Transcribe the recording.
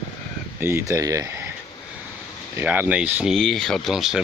Vidíte, že žádnej sníh, o tom jsem.